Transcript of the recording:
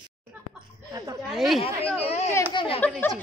Ay.